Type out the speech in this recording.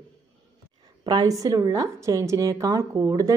പ്രൈസിലുള്ള ചേഞ്ചിനേക്കാൾ കൂടുതൽ.